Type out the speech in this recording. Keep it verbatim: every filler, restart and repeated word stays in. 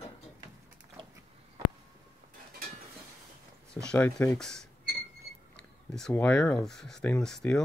So Shai takes this wire of stainless steel.